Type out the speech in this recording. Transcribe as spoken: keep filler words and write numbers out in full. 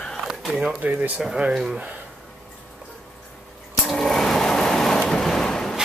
Do not do this at home.